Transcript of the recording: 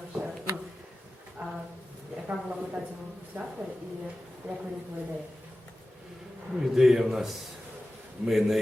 Ну, яка була мета цього свята і як виникла ідея? Ну, ідея у нас, ми не